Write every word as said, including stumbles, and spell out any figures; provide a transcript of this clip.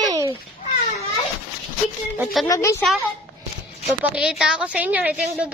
Ito na guys ha. Papakita ko sa inyo. Ito yung lugar.